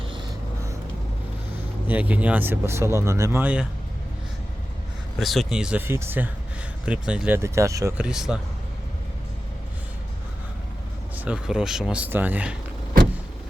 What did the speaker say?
Ніяких нюансів по салону немає. Присутні ізофікси, кріплення для дитячого крісла. Все в хорошому стані.